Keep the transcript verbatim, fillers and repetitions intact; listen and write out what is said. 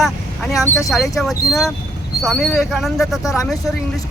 आणि आमच्या शाळेच्या वतीनं स्वामी विवेकानंद तथा रामेश्वर इंग्लिश.